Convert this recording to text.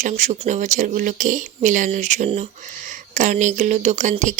শুকনো বাজারগুলোকে মেলানোর জন্য, কারণ এগুলো দোকান থেকে।